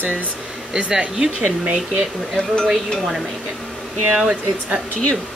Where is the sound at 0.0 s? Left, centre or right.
Right.